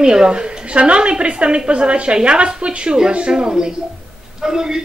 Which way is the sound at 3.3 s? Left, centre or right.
Centre.